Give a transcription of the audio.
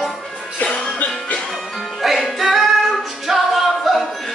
Em tempos que já lá vão.